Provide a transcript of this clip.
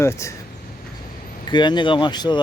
Evet. Güvenlik amaçlı.